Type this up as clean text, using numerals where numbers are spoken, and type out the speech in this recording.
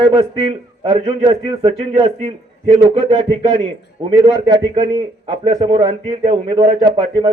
साहेब असतील, अर्जुनजी असतील, सचिनजी असतील, हे लोक त्या ठिकाणी उमेदवार त्या ठिकाणी आपल्या समोर आणतील. त्या उमेदवाराच्या पाठीमागे.